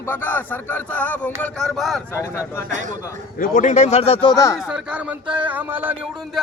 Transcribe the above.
बघा, सरकारचा हा भोंगळ कारभार. रिपोर्टिंग टाइम 7:30 होता. आणि सरकार म्हणतंय आम्हाला निवडून द्या.